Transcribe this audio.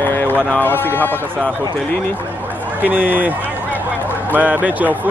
Wanawasili hapa sasa hotelini, lakini benchi la ufundi.